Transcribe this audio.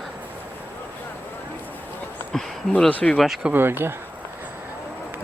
Burası bir başka bölge.